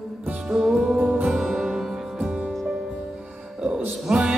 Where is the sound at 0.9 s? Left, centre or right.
Right.